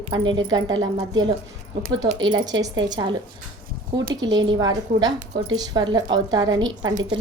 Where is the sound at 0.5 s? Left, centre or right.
Centre.